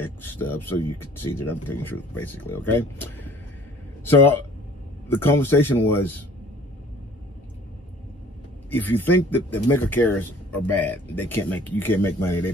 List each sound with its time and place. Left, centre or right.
0.0 s speech: centre
8.6 s speech: centre